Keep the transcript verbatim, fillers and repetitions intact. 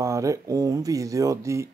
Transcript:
Fare un video di.